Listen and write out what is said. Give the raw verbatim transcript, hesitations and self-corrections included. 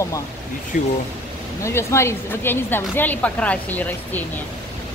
Ничего. Ну, смотри, вот я не знаю, взяли и покрасили растения.